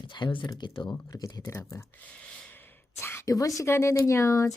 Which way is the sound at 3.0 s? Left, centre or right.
Left.